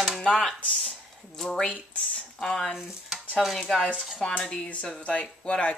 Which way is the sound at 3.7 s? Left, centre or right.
Centre.